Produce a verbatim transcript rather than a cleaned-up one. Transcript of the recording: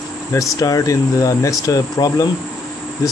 Let's start in the next uh, problem. This